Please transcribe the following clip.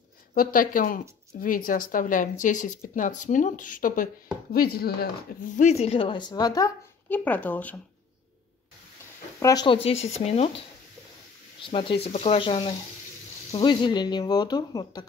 Вот в таком виде оставляем 10-15 минут, чтобы выделилась вода, и продолжим. Прошло 10 минут. Смотрите, баклажаны выделили воду. Вот так.